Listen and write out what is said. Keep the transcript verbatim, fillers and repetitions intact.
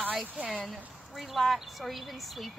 I can relax or even sleep.